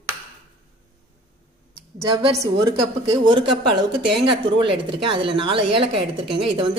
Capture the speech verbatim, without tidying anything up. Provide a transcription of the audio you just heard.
ஜவ்வரிசி ஒரு கப்புக்கு ஒரு கப் அளவுக்கு தேங்காய் துருவல் எடுத்திருக்கேன். அதில் நாலு ஏலக்காய் எடுத்திருக்கேங்க. இதை வந்து